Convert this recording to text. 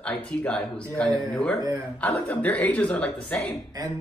IT guy who's kind of newer. Yeah. I looked up, their ages are like the same. And